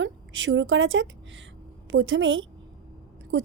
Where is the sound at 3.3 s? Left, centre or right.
Right.